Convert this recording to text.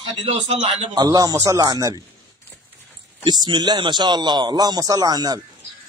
حد الله وصلى على النبي. اللهم صل على النبي. بسم الله ما شاء الله، اللهم صل على النبي.